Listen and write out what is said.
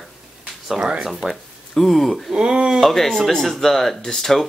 Somewhere at some point. Ooh. Ooh. Okay, so this is the